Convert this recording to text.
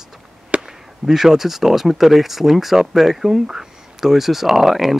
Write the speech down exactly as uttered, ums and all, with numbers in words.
Wie schaut es jetzt aus mit der Rechts-Links-Abweichung? Da ist es auch eins.